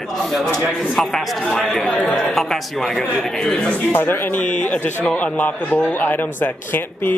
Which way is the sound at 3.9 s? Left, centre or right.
Left.